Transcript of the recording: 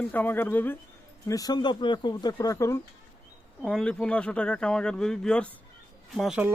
কামাগার baby, নিঃসন্দেহে আপনারা কবুতর ক্রয় করুন। অনলি 1500 টাকা কামাগার বেবি বিয়ার্স, মাশাল্লাহ।